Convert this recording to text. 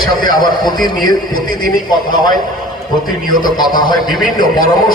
সাথে আবার প্রতিদিনই কথা হয়, প্রতিনিয়ত কথা হয়, বিভিন্ন পরামর্শ।